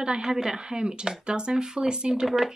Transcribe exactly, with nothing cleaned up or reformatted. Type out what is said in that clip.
But I have it at home, it just doesn't fully seem to work.